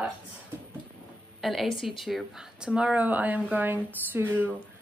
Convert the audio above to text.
An AC tube. Tomorrow I am going to